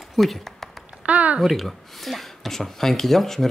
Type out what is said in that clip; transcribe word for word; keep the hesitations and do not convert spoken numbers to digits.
Uite, A, o riglă. Da. Așa, hai închide-l și.